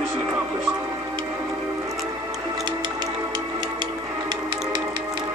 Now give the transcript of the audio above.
Mission accomplished.